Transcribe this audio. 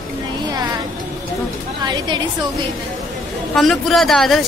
नहीं यार, आड़ी टेढ़ी सो गई मैं। हम लोग पूरा दादर।